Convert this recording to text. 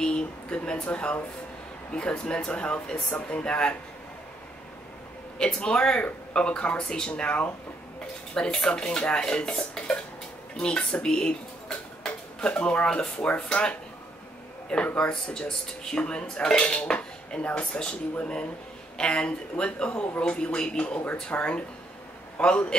Good mental health, because mental health is something that it's more of a conversation now, but it's something that needs to be put more on the forefront in regards to just humans as a whole, and now especially women. And with the whole Roe v. Wade being overturned, all